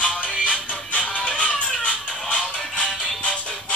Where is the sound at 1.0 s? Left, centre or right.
Left.